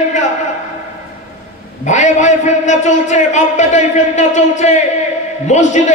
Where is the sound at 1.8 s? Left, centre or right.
Left.